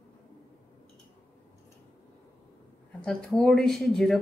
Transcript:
आता थोडीशी जिरं.